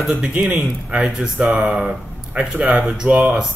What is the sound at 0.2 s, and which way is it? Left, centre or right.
Speech, right.